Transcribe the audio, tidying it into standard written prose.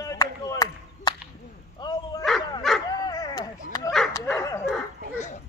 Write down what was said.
Going. All the way back. Yes! Yeah.